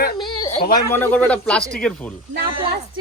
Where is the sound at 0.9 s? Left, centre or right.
Centre.